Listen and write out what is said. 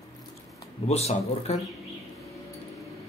نبص على ال Oracle.